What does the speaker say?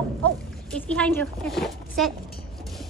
Oh, he's behind you. Here, sit.